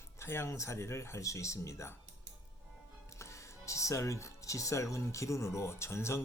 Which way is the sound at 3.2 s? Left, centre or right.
Left.